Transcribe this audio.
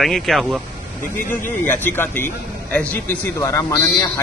क्या हुआ? देखिए, जो ये याचिका थी एसजीपीसी द्वारा माननीय।